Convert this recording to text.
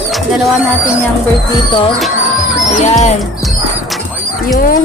Dalawa natin yung bird dito. Ayan. Yung